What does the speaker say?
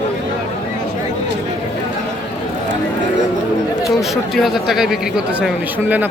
64,000 টাকায় বিক্রি করতে চাই উনি, শুনলেন।